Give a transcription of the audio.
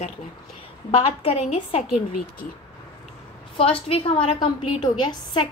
करना है। बात करेंगे सेकेंड वीक की। फर्स्ट वीक हमारा कंप्लीट हो गया।